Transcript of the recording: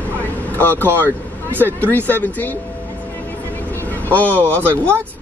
Card. You said 317? Oh, I was like, what?